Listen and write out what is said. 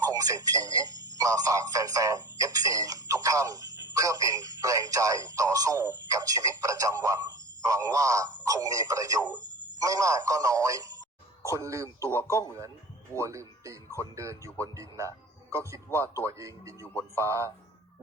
คงเศรษฐีมาฝากแฟนๆ FC ทุกท่าน เพื่อเป็นแรงใจต่อสู้กับชีวิตประจำวัน หวังว่าคงมีประโยชน์ ไม่มากก็น้อย คนลืมตัวก็เหมือนวัวลืมตีนคนเดินอยู่บนดินน่ะ ก็คิดว่าตัวเองบินอยู่บนฟ้า